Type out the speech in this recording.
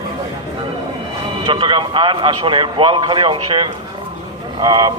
চট্টগ্রাম ৮ আসনের বোয়ালখালী অংশের।